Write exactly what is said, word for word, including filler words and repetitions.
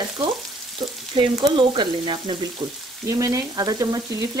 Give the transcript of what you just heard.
इसको तो फ्लेम को लो कर लेना है आपने बिल्कुल। ये मैंने आधा चम्मच चिली फ्लेक्स।